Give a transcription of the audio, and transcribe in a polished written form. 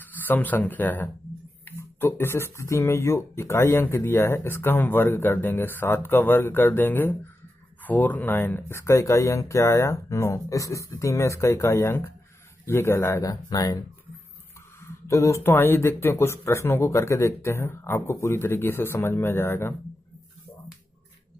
सम संख्या है। तो इस स्थिति में जो इकाई अंक दिया है इसका हम वर्ग कर देंगे, 7 का वर्ग कर देंगे 4 9, इसका इकाई अंक क्या आया 9। इस स्थिति में इसका इकाई अंक ये कहलाएगा 9। तो दोस्तों आइए देखते हैं, कुछ प्रश्नों को करके देखते हैं, आपको पूरी तरीके से समझ में आ जाएगा।